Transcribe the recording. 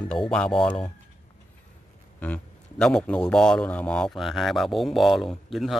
Đủ ba bo luôn. Ừ. Đóng một nùi bo luôn nè, 1 là 2 3 4 bo luôn, dính hết.